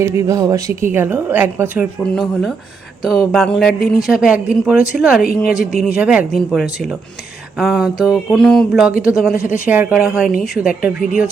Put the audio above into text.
বিবাহবার্ষিকী গেল, এক বছর পূর্ণ হলো। তো বাংলার দিন হিসাবে একদিন পড়েছিল আর ইংরেজির দিন হিসাবে একদিন পড়েছিল। তো কোনো ব্লগই তো তোমাদের সাথে শেয়ার করা হয়নি, শুধু একটা ভিডিও।